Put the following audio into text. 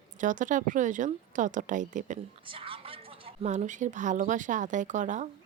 যতটা প্রয়োজন ততটাই দেবেন। মানুষের ভালোবাসা আদায় করা।